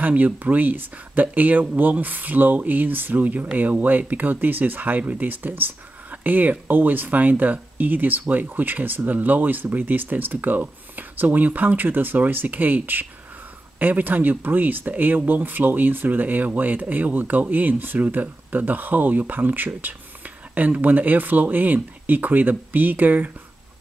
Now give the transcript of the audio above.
Time you breathe, the air won't flow in through your airway because this is high resistance. Air always find the easiest way, which has the lowest resistance to go. So when you puncture the thoracic cage, every time you breathe, the air won't flow in through the airway. The air will go in through the hole you punctured. And when the air flow in, it creates a bigger